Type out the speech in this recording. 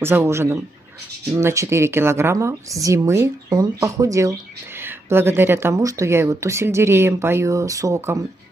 За ужином. На 4 килограмма с зимы он похудел. Благодаря тому, что я его то сельдереем пою соком.